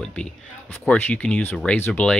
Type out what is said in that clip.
Would be. Of course, you can use a razor blade.